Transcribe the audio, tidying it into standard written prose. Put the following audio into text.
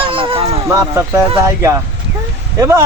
মাপ টাপ জায়গা এবার।